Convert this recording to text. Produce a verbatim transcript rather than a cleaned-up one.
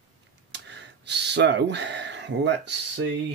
So let's see.